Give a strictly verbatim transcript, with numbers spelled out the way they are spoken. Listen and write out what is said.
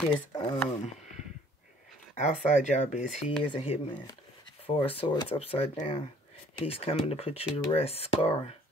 His um outside job is he is a hitman. Four of Swords upside down. He's coming to put you to rest. Scar.